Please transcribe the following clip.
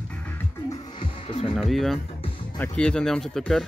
Esto suena viva. Aquí es donde vamos a tocar.